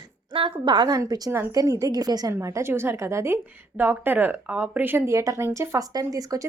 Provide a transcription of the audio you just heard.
నాకు బాగా అనిపించింది. అందుకని ఇదే గిఫ్ట్ చేశాను అనమాట. చూసారు కదా, అది doctor operation theatre నుంచి ఫస్ట్ టైం తీసుకొచ్చి.